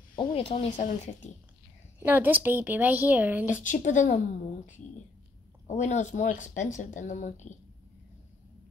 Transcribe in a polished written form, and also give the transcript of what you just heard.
Oh, wait, it's only 750. No, this baby right here. And it's cheaper than the monkey. Oh wait, no, it's more expensive than the monkey.